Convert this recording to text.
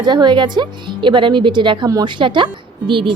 ভাজা হয়ে গেছে। এবার আমি বেটে রাখা মশলাটা দিয়ে দিচ্ছি।